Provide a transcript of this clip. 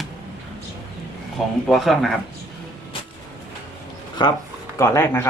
ของตัวเครื่องนะครับ ครับก่อนแรกนะครับ